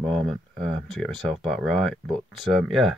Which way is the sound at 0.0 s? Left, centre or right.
Centre.